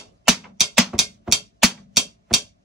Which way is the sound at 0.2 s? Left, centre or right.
Centre.